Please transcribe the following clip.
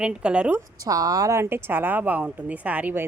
Colour చాలా అంటే చాలా బాగుంటుంది శారీ వైజ్.